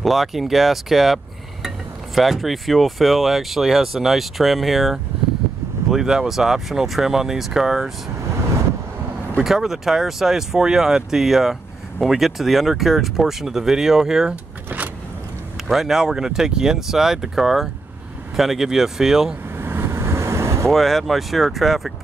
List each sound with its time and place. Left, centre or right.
0.0 s speech: centre
9.4 s speech: centre
14.3 s vehicle: right
15.7 s speech: centre
19.5 s vehicle: right
20.6 s speech: centre